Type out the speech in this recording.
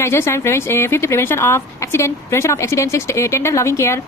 Fifth, prevention of accident. Sixth, tender loving care.